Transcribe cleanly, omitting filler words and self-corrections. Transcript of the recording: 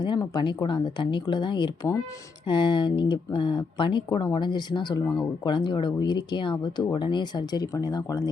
நம்ம பனிக்குடம் அந்த தண்ணிக்குள்ளே தான் இருப்போம். நீங்கள் பனிக்குடம் உடஞ்சிருச்சுன்னா சொல்லுவாங்க, குழந்தையோட உயிருக்கே ஆபத்து, உடனே சர்ஜரி பண்ணி தான் குழந்தைய.